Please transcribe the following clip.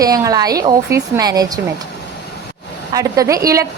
വിഷയങ്ങളായി office management. അടുത്തത്.